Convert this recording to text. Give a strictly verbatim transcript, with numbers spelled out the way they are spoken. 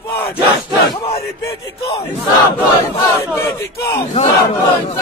Justice. हमारी बेटी को इंसाफ दो, हमारी बेटी को इंसाफ दो।